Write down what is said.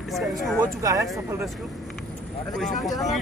इसका रेस्क्यू हो चुका है, सफल रेस्क्यू।